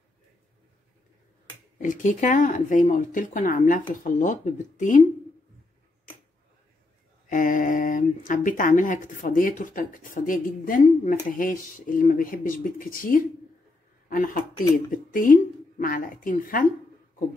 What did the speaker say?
الكيكه زي ما قلت لكم أنا عاملاها في الخلاط ببيضتين. حبيت اعملها اقتصادية، تورته اقتصادية جدا ما فيهاش اللي ما بيحبش بيض كتير. أنا حطيت بيضتين، معلقتين خل، كوباية.